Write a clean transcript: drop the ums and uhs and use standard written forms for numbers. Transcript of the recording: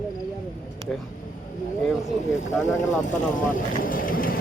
Kanjirangala వస్తానమ్మా.